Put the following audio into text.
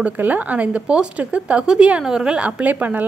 கொடுக்கல. ஆனால் இந்த போஸ்ட்டுக்கு தகுதியானவர்கள் அப்ளை பண்ணலாம்.